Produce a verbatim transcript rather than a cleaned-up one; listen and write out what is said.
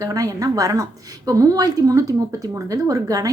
கன எண்ணம் வரணும். இப்போ மூவாயிரத்தி முந்நூற்றி முப்பத்தி மூணுங்கிறது ஒரு கன.